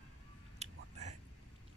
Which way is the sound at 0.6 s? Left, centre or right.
Centre.